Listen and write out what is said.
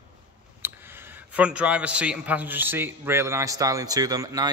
Front driver's seat and passenger seat, really nice styling to them.